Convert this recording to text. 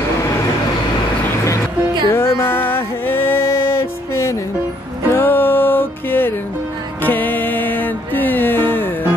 Got my head spinning, no kidding, can't do.